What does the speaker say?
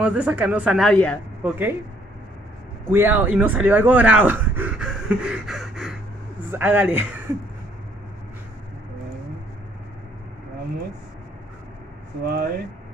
De sacarnos a Navia, ¿ok? Cuidado, y nos salió algo dorado. Hágale. Vamos. Suave.